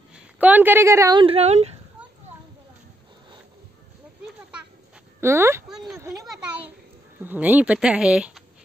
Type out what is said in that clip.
कौन करेगा round round? नहीं पता है।